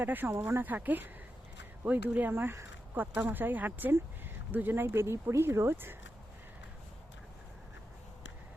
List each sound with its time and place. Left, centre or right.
0.0 s speech: right